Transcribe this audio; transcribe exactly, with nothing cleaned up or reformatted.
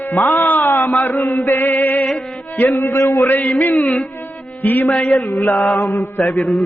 மாமருந்தே என்று உரைமின் தீமையெல்லாம் தவிர்ந்த.